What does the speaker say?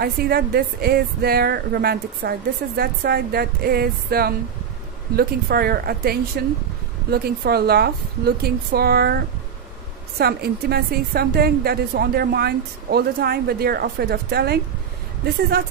I see that this is their romantic side. This is that side that is looking for your attention, looking for love, looking for some intimacy, something that is on their mind all the time, but they're afraid of telling. This is not